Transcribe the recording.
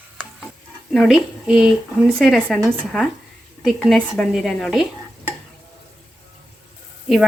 ನೋಡಿ, ಈ ಹುಣಸೆ ರಸನೂ ಸಹ ಥಿಕ್ನೆಸ್ ಬಂದಿದೆ ನೋಡಿ. ಇವಾಗ.